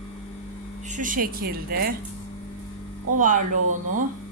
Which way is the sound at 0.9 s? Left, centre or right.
Right.